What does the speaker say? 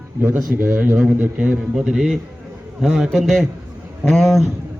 여자식을 여러분들께 멤버들이 다가갈 건데.